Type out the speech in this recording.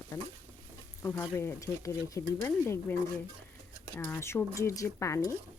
ওভাবে ঢেকে রেখে দিবেন। দেখবেন যে সবজির যে পানি